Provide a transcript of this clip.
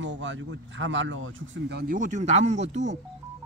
먹어가지고 다 말라 죽습니다. 근데 요거 지금 남은 것도.